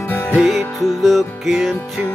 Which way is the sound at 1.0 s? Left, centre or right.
Centre.